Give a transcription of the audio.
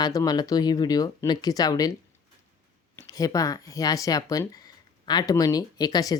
तुम्हाला तोही व्हिडिओ नक्कीच आवडेल. हे पहा, हे असे आपण 8 मणी एका.